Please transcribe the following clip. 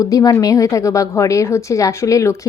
বুদ্ধিমান মেয়ে হয়ে থাকো বা ঘরের হচ্ছে যে আসলে লক্ষ্মী।